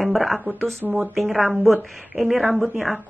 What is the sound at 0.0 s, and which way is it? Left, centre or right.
Speech, centre.